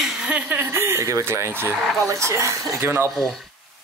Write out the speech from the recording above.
Ik heb een kleintje. Een balletje. Ik heb een appel.